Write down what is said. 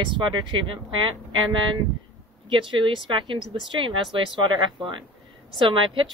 Wastewater treatment plant and then gets released back into the stream as wastewater effluent. So my pitch.